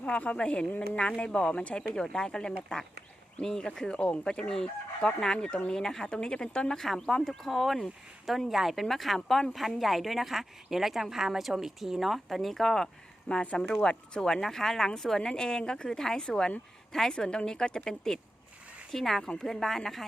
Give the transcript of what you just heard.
พ่อเขาไปเห็นมันน้ำในบ่อมันใช้ประโยชน์ได้ก็เลยมาตัก นี่ก็คือโอ่งก็จะมีก๊อกน้ำอยู่ตรงนี้นะคะ ตรงนี้จะเป็นต้นมะขามป้อมทุกคน ต้นใหญ่เป็นมะขามป้อมพันธุ์ใหญ่ด้วยนะคะ เดี๋ยวเราจะพามาชมอีกทีเนาะตอนนี้ก็มาสำรวจสวนนะคะ หลังสวนนั่นเองก็คือท้ายสวน ท้ายสวนตรงนี้ก็จะเป็นติด ที่นาของเพื่อนบ้านนะคะ